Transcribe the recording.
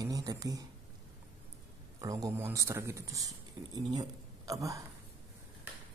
Ini tapi logo monster gitu, terus ininya apa?